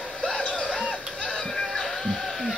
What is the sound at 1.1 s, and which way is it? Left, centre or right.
Music, left.